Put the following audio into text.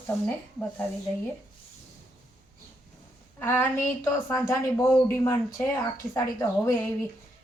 તમને બતાવી દઈએ. આની તો સાંધાની બહુ ડિમાન્ડ છે. આખી સાડી તો હવે એવી.